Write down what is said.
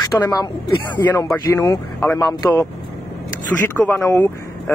To nemám jenom bažinu, ale mám to sužitkovanou.